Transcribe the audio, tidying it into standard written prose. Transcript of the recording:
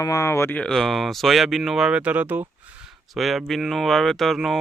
સોયાબીનનું વાવેતર હતું. સોયાબીનનું વાવેતરનો.